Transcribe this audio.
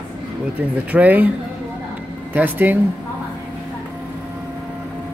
Put in the tray, testing.